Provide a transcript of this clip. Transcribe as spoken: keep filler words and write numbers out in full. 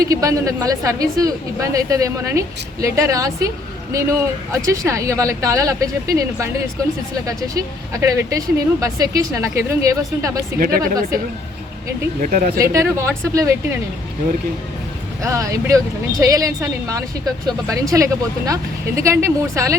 ఇబ్బంది ఉండదు, మళ్ళీ సర్వీసు ఇబ్బంది అవుతుందేమోనని లెటర్ రాసి నేను వచ్చేసిన. ఇక వాళ్ళకి తాళాలు అప్పచెప్పి నేను బండి తీసుకొని సిరిసిల్లకు వచ్చేసి అక్కడ పెట్టేసి నేను బస్సు ఎక్కేసిన. నాకు ఎదురుగా ఏ బస్సు ఉంటే ఆ బస్సు సికింద్రాబాద్ బస్సు. ఏంటి? లెటర్ రాసి లెటర్ వాట్సాప్లో పెట్టిన నేను. ఎవరికి? ఎంపీడీఓకి. ఇట్లా నేను చేయలేను సార్, నేను మానసిక క్షోభ భరించలేకపోతున్నా, ఎందుకంటే మూడు సార్లు.